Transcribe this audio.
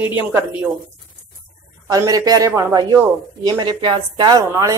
Medium कर लियो। और मेरे प्यारे भाण भाइयों, ये मेरे प्याज तैयार होने वाले।